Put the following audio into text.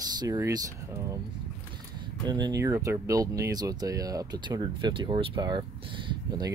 Series. And in Europe, they're building these with a up to 250 horsepower, and they